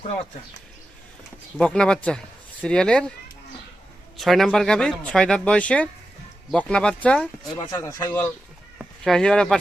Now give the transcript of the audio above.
বাচ্চা। বকনা বাচ্চা, সিরিয়ালের 6 নাম্বার গাভী, 6 দাঁত বয়সের বকনা বাচ্চা। এই বাচ্চা সাইওয়াল। শাহিওয়ালের।